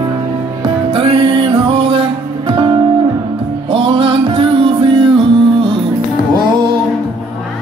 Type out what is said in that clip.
That ain't all that, all I do for you. Oh.